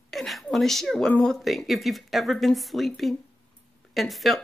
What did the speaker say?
And I want to share one more thing. If you've ever been sleeping and felt